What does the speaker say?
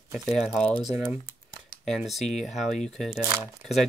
if they had hollows in them, and to see how you could, because I